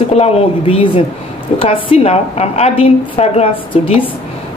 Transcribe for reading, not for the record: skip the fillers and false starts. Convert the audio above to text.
Particular one you'll be using. You can see now I'm adding fragrance to this.